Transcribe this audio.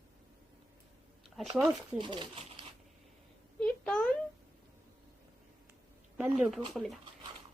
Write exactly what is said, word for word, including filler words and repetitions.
아, 주황색 이번엔. 일단 만들어 볼 겁니다.